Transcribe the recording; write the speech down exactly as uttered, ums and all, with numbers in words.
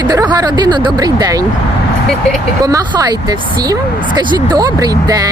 Дорога родина, добрий день. Помахайте всім, скажіть добрий день.